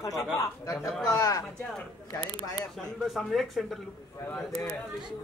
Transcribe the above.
कटप्पा शाहीन भाई। शाहीन भाई सामने एक सेंटर लुक।